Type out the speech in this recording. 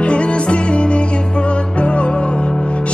And I'm standing at your front door.